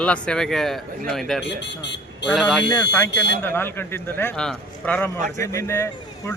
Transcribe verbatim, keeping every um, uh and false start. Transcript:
ಎಲ್ಲ ಸೇವೆಗೆ ಇನ್ನೂ ಇದೆ ಇರಲಿ. ನಾವು ನಿನ್ನೆ ಸಾಯಂಕಾಲದಿಂದ ನಾಲ್ಕು ಗಂಟೆಯಿಂದಲೇ ಹಾಂ ಪ್ರಾರಂಭ ಮಾಡಿದ್ವಿ. ನಿನ್ನೆ ಫುಲ್.